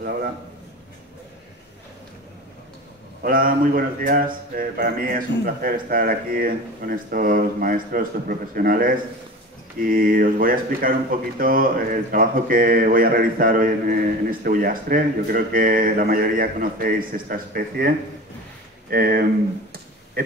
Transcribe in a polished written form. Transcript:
Hola, hola. Hola, muy buenos días. Para mí es un placer estar aquí con estos maestros, estos profesionales, y os voy a explicar un poquito el trabajo que voy a realizar hoy en este ullastre. Yo creo que la mayoría conocéis esta especie. He